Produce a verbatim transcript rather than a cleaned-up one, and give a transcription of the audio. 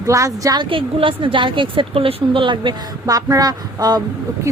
Glass jar কেকগুলো আছে না, jar cake set করলে সুন্দর লাগবে। বা আপনারা।